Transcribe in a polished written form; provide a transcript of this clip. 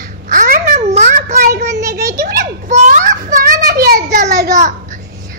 आज मैं माँ कॉल करने गई थी, मुझे बहुत ही अच्छा लगा।